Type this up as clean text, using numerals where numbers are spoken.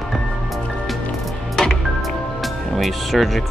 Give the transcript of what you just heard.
And we surgically